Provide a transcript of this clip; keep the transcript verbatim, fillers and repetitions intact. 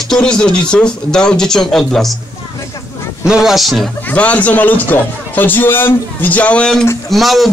Który z rodziców dał dzieciom odblask? No właśnie, bardzo malutko. Chodziłem, widziałem, mało.